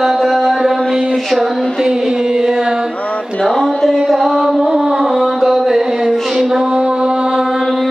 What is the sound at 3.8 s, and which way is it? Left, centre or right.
Music, centre.